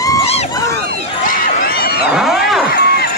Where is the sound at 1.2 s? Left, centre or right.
Left.